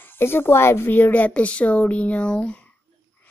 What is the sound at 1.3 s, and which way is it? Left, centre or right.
Speech, centre.